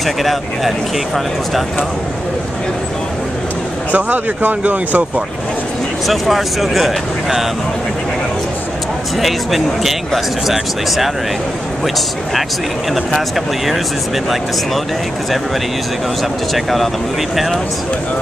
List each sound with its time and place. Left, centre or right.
0.0 s speech: centre
3.9 s speech: right
6.0 s speech: centre
9.2 s speech: centre
16.5 s speech: centre